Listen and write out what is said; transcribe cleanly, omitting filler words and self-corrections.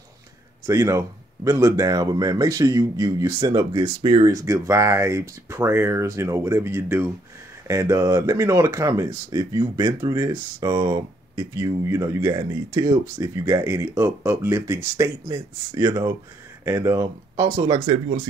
So, you know, been a little down, but man, make sure you send up good spirits, good vibes, prayers, you know, whatever you do. And let me know in the comments if you've been through this. If you got any tips, if you got any uplifting statements, you know. And also, like I said, if you want to see